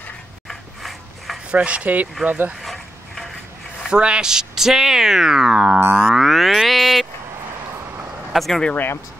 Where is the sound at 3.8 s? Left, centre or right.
Centre.